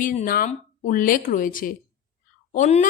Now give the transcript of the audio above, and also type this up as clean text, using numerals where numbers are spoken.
নাম উল্লেখ রয়েছে। অন্যান্য।